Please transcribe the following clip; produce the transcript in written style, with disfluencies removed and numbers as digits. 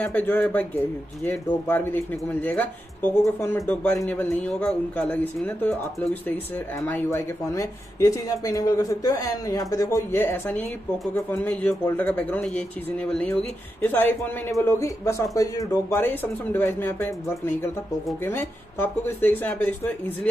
यहाँ पे जो है भाई ये डॉक बार भी देखने को मिल जाएगा। पोको के फोन में डॉक बार इनेबल नहीं होगा, उनका अलग ही सीन है। तो आप लोग इस तरीके से MIUI के फोन में ये चीज़ यहाँ पे इनेबल कर सकते हो। एंड यहाँ पे देखो ये ऐसा नहीं है कि पोको के फोन में जो फोल्डर का बैकग्राउंड है ये चीज़ इनेबल नहीं होगी, ये सारे फोन में इनेबल होगी। बस आपका जो डॉक बार है ये सैमसंग डिवाइस में यहाँ पे वर्क नहीं करता पोको के में। तो आपको इस तरीके से यहाँ पे देखते हो ईजिली।